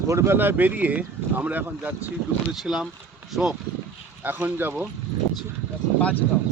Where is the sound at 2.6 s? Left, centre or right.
Centre.